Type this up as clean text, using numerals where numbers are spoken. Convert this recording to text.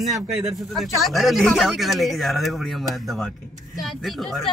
आपका इधर से तो देखो। अरे लेके आओ, कैसा लेके जा रहा है देखो, बढ़िया मैं दबा के देखो। और।